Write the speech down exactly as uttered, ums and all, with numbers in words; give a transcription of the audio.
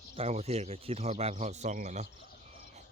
ต่างประเทศก็คิดฮอดบ้านฮอดซองอะเนาะ